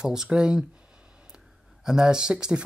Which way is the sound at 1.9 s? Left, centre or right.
Centre.